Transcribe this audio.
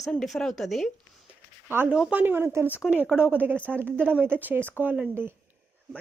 Differ అవుతుంది. ఆ లోపాన్ని మనం తెలుసుకొని ఎక్కడో ఒక దగ్గర సరిదిద్దడం అయితే చేసుకోవాలండి.